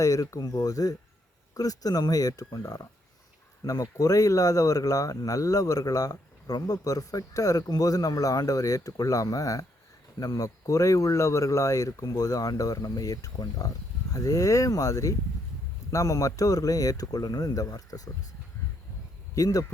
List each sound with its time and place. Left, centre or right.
0.0 s speech: left
19.3 s speech: left